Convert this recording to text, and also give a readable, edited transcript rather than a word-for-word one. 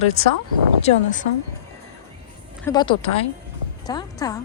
Co? Gdzie one są? Chyba tutaj. Tak, tak.